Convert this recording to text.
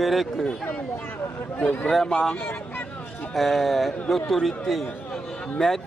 Que vraiment l'autorité m'aide.